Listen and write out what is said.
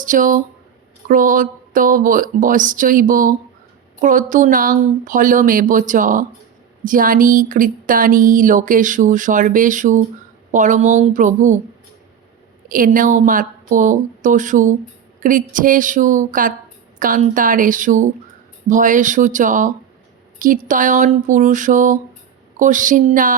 ক্রতবশ্চৈব ক্রতূনাং ফলমেব চ। যানি কৃত্যানি লোকেষু সর্বেষু পরমং প্রভু। এনমাপতোষু কৃচ্ছেষু কান্তারেষু ভয়েষু চ। কীর্তয়ন পুরুষ কস্মিন্না।